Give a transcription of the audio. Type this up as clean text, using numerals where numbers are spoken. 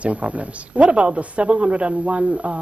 Problems. What about the 701